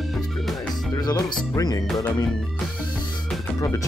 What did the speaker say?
Looks pretty nice. There's a lot of springing, but I mean, we can probably